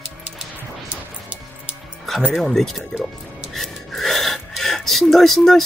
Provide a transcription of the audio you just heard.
カメレオンでいきたいけど。しんどいしんどい。